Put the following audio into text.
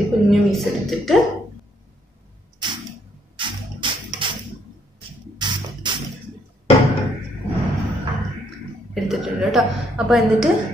കുഞ്ഞു പീസ് എടുത്തിട്ടുണ്ട് കേട്ടോ. അപ്പോൾ എന്നിട്ട്